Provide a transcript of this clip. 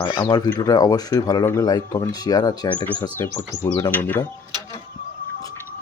আর আমার ভিডিওটা অবশ্যই ভালো লাগলে like, comment, share আর চ্যানেলটাকে সাবস্ক্রাইব করতে ভুলবে না বন্ধুরা।